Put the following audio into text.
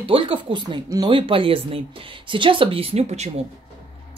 Не только вкусный, но и полезный. Сейчас объясню почему.